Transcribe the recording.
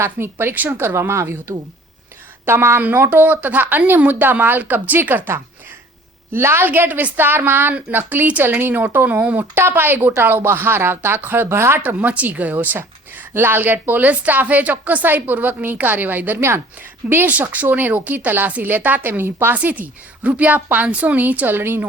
પ્રાથમિક પરીક્ષણ કરવામાં આવ્યું હતું. તમામ નોટો તથા અન્ય મુદ્દામાલ કબજે કરતા લાલગેટ વિસ્તારમાં નકલી ચલણી નોટોનો મોટા પાયે ગોટાળો બહાર આવતા ખળભળાટ મચી ગયો છે. લાલગેટ પોલીસ સ્ટાફે ચોક્કસાઈપૂર્વકની કાર્યવાહી દરમિયાન બે શખ્સોને રોકી તલાશી લેતા તેમની પાસેથી રૂપિયા 500ની ચલણી.